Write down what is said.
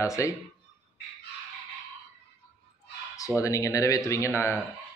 ஆசை. ஸோ அதை நீங்கள் நிறைவேற்றுவீங்க நான்.